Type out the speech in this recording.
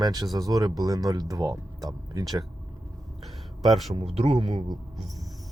Менші зазори були 0,2. Там в інших, першому, в другому,